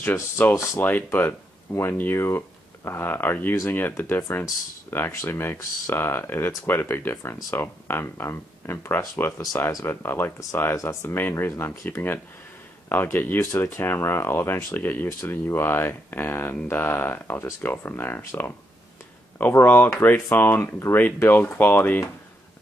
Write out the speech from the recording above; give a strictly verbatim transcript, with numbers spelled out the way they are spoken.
Just so slight, but when you uh, are using it, the difference actually makes uh, it's quite a big difference. So I'm, I'm impressed with the size of it. I like the size. That's the main reason I'm keeping it. I'll get used to the camera. I'll eventually get used to the U I, and uh, I'll just go from there. So overall, great phone, great build quality.